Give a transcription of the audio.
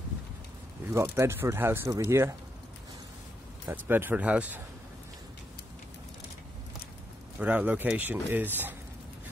You've got Bedford House over here. That's Bedford House. But our location is